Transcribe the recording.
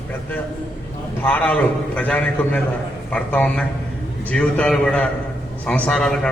పెద్ద భారాలు ప్రజానీకం మీద పడతా ఉన్నాయి. జీవితాలు కూడా, సంసారాలు.